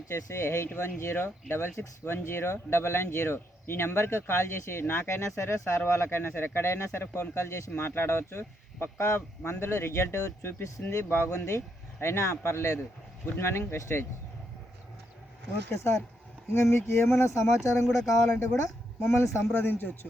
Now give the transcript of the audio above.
వచ్చేసి 8106610990. ఈ నెంబర్కి కాల్ చేసి నాకైనా సరే, సార్ వాళ్ళకైనా సరే, ఎక్కడైనా సరే ఫోన్ కాల్ చేసి మాట్లాడవచ్చు. పక్కా మందులు రిజల్ట్ చూపిస్తుంది, బాగుంది, అయినా పర్లేదు. Good morning Vestige. Okay sir, ఇంకా మీకు ఏమైనా సమాచారం కూడా కావాలంటే కూడా మమ్మల్ని సంప్రదించవచ్చు.